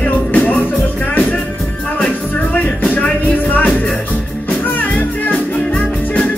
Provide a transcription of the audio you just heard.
From Wausau, Wisconsin. I like Surly and Chinese hot dish. Hi, I'm Daphne, and I'm the chairman.